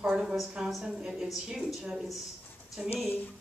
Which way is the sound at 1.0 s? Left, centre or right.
Centre.